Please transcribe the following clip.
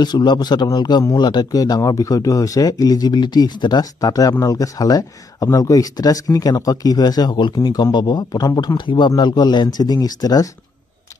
ওলোৱাৰ পাছত আপোনালোকৰ মূল আটাইতকৈ ডাঙৰ বিষয়টো হৈছে ইলিজিবিলিটি ষ্টেটাছ। তাতে আপোনালোকে চালে আপোনালোকৰ ষ্টেটাছখিনি কেনেকুৱা কি হৈ আছে সকলোখিনি গম পাব। প্ৰথম প্ৰথম থাকিব আপোনালোকৰ land seeding status.